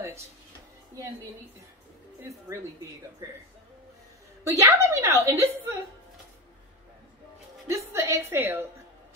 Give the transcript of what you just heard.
Yeah, and then it's really big up here. But y'all let me know. And this is an XL.